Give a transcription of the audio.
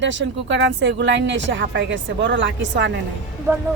Induction cooker আনছে, এগুলো আইনে এসে হাঁপাই গেছে, বড় লাকিসও আনে নাই।